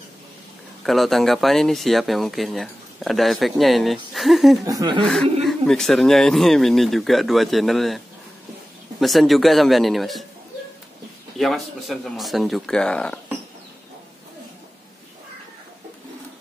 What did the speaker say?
Kalau tanggapan ini siap ya mungkin ya. Ada efeknya ini. Mixernya ini mini juga, dua channel ya. Mesen juga sampean ini, Mas? Iya Mas, mesen semua. Mesen juga.